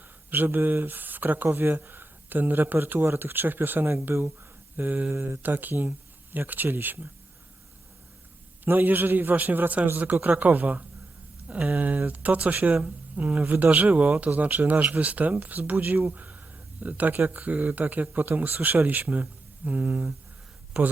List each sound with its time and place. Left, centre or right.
0.3 s speech: right
1.5 s speech: right
4.1 s speech: right
4.8 s speech: right
8.6 s speech: right